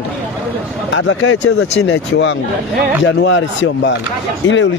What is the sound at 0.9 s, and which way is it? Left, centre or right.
A man's voice, left.